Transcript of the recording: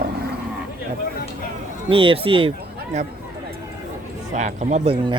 ครับ มี FC นะครับ ฝากเขามาเบิ่งนะ